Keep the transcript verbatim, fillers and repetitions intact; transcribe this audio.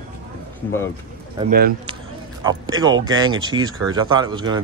Smoked. And then a big old gang of cheese curds. I thought it was gonna